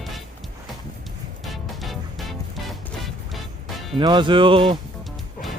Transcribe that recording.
안녕하세요.